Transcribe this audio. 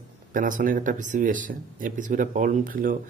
Panasonic একটা PCB এসছে। এই পিসিবিটা প্রবলেম ছিল।